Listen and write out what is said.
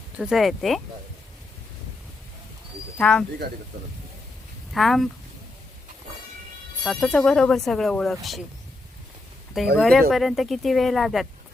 तुझं आहे ते. थांब. ठीक आहे, ठीक आहे, चला. थांब, स्वतःच बरोबर सगळं ओळखशील. आता हे भरेपर्यंत किती वेळ लागत?